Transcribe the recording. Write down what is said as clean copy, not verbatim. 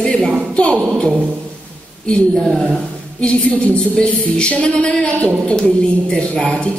Aveva tolto i rifiuti in superficie, ma non aveva tolto quelli interrati.